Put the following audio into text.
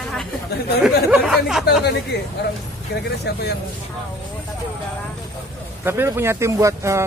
Tapi kan Niki tahu kan Niki, orang kira-kira siapa yang Tahu, tapi udahlah. Tapi lu punya tim buat